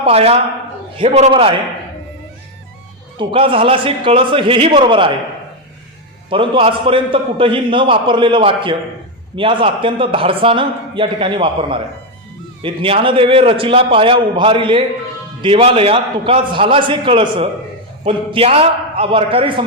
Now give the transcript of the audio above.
पाया हे बरोबर आहे, तुका झालासे कळस हेही बरोबर आहे, परंतु आजपर्यंत कुठंही न वापरलेलं वाक्य मी आज अत्यंत धाडसानं या ठिकाणी वापरणार आहे. हे ज्ञानदेवे रचिला पाया उभारिले देवालया, तुका झालासे कळस, पण त्या वारकरी.